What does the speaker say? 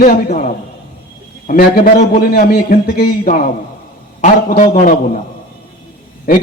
আমি দাঁড়াবো। আমি একেবারেও বলিনি আমি এখান থেকেই দাঁড়াবো, আর কোথাও দাঁড়াবো না।